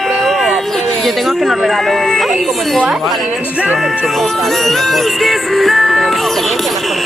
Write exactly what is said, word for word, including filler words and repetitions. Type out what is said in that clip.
Yo tengo el que nos regaló el de... Guay. Mucho mejor.